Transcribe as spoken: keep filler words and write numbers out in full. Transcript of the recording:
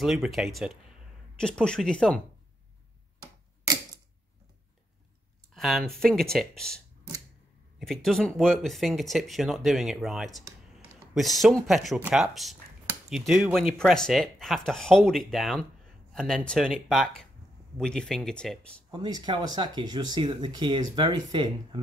Lubricated. Just push with your thumb. And fingertips. If it doesn't work with fingertips, you're not doing it right. With some petrol caps, you do, when you press it, have to hold it down and then turn it back with your fingertips. On these Kawasakis, you'll see that the key is very thin and